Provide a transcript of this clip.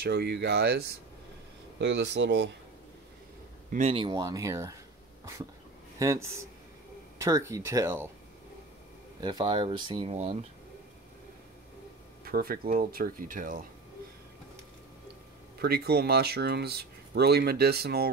Show you guys. Look at this little mini one here. Hence, turkey tail. If I ever seen one. Perfect little turkey tail. Pretty cool mushrooms. Really medicinal,